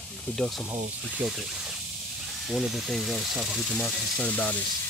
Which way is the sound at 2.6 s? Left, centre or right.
Centre.